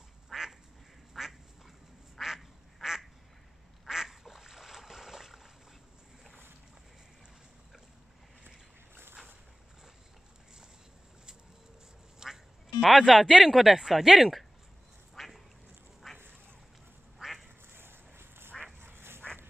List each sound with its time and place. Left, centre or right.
0.3 s duck: centre
12.2 s quack: centre
12.8 s speech: centre
15.1 s duck: centre
17.2 s quack: centre
17.7 s a sound: right
18.8 s duck: right